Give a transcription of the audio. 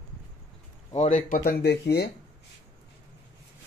और एक पतंग देखिए।